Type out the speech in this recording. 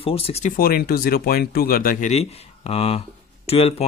464 into 0.2 गर्दाखेरि 12.